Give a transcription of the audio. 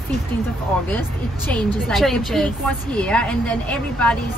15th of August, it changes. Like the peak was here, and then everybody's